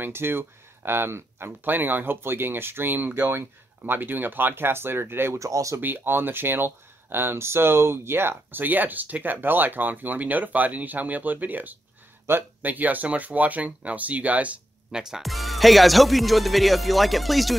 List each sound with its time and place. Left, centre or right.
0.0 s speech: right
5.3 s speech: right
5.8 s speech: right
12.3 s speech: right
12.6 s speech: right
14.9 s speech: centre
15.2 s speech: centre